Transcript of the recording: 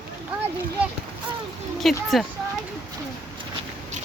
Hadi be. Gitti. Aşağı gitti.